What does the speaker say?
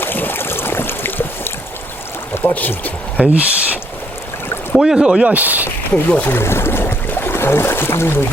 아, 빠지지 못해. 에이씨. 오, 야, 씨. 형, 일로 와, 지금. 아유, 기분이.